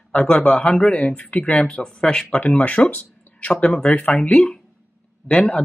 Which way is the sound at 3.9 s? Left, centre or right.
Left.